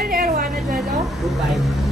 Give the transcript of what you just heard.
Ni Arwana Jello? 2.5.